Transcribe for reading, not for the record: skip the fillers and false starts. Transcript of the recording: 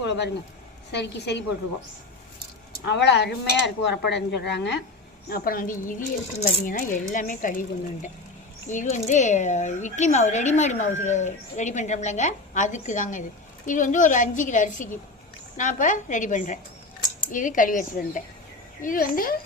இவ்வளோ பாருங்கள், சரிக்கு சரி போட்டிருக்கோம். அவ்வளோ அருமையாக இருக்குது உரப்படன்னு சொல்கிறாங்க. அப்புறம் வந்து இது எதுக்குன்னு பார்த்தீங்கன்னா எல்லாமே கழுவி கொண்டு வந்துட்டேன். இது வந்து இட்லி மாவு, ரெடிமேடு மாவு ரெடி பண்ணுறோம்லங்க, அதுக்கு தாங்க இது. இது வந்து ஒரு 5 கிலோ அரிசிக்கு நான் இப்போ ரெடி பண்ணுறேன். இது கழுவி எடுத்துட்டு வந்துட்டேன். இது வந்து